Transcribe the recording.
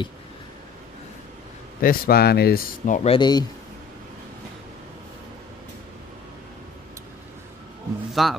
This van is not ready. That